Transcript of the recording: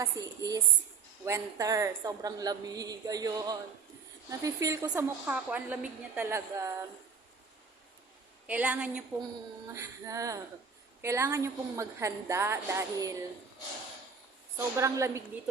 Kasi is winter. Sobrang lamig. Ayun. Nafe-feel ko sa mukha ko, ang lamig niya talaga. Kailangan niyo pong maghanda dahil sobrang lamig dito.